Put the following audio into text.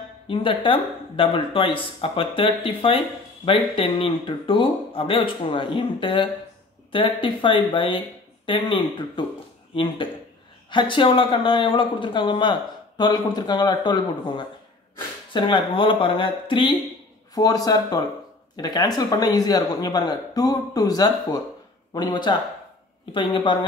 இந்த term double twice. அப்போ 35 by 10 into 2 அப்படியே வச்சுக்கோங்க, into 35 by 10 into 2 into h எவ்வளோ கண்ணா, எவ்வளோ கொடுத்துருக்காங்கம்மா? 12 கொடுத்துருக்காங்களா? 12 போட்டுக்கோங்க. சரிங்களா? இப்போ முதல்ல பாருங்கள், 3 4 are 12. இதை கேன்சல் பண்ணால் ஈஸியாக இருக்கும். இங்கே பாருங்கள், 2 2 are 4 முடிஞ்சு போச்சா? இப்போ இங்கே பாருங்கள்.